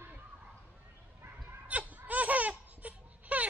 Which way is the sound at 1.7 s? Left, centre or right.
Right.